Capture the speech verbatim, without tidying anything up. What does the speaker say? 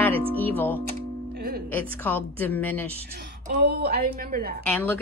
It's evil. Ooh. It's called Diminished. Oh, I remember that. And look.